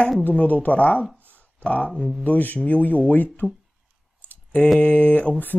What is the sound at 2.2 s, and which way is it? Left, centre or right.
Speech, left.